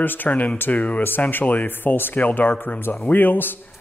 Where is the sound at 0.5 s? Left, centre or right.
Left.